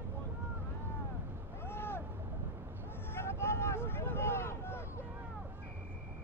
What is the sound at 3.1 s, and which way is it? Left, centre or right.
Vehicle, left.